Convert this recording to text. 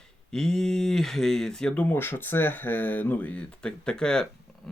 І я думаю, що це ну, таке.